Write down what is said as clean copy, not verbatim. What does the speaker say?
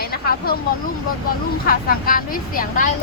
นะคะ เพิ่ม volume ลด volume ค่ะ สั่งการด้วยเสียงได้